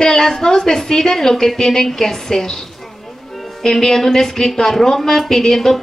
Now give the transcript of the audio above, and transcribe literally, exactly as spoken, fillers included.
Entre las dos deciden lo que tienen que hacer. Envían un escrito a Roma pidiendo